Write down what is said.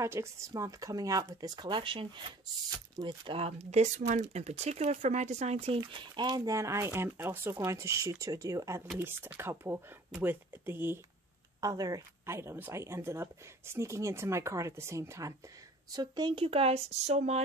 Projects this month coming out with this collection, with this one in particular for my design team, and then I am also going to shoot to do at least a couple with the other items I ended up sneaking into my cart at the same time. So thank you guys so much.